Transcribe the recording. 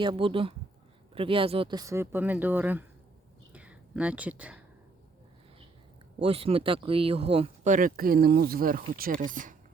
Я буду прив'язувати свої помідори. Значить, ось ми так його перекинемо зверху через.